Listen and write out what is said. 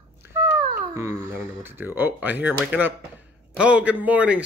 I don't know what to do. Oh, I hear him waking up. Oh, good morning,